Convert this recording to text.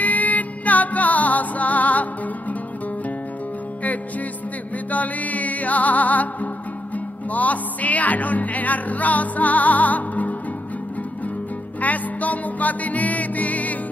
Na casa e ci mi talia, vossia non è una rosa, e sto mucatiniti.